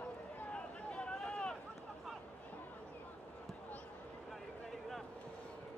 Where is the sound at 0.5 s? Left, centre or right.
Centre.